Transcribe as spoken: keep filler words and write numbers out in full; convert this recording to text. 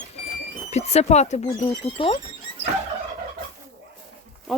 Підсипати буду отуто.